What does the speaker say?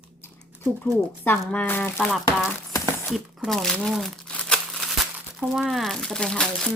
ถูกๆ สั่งมาตลับละ10 โครน เพราะว่าจะไปไทยใช่ไหม